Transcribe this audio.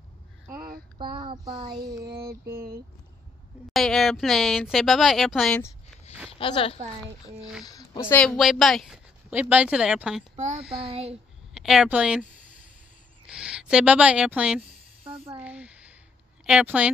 And bye-bye, baby. Bye, airplane. Say bye-bye, airplane. Bye-bye, We'll say wave bye. Wave bye to the airplane. Bye-bye. Airplane. Say bye-bye, airplane. Bye-bye. Airplane.